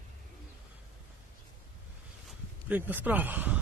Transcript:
Piękna sprawa.